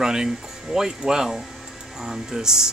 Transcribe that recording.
Running quite well on this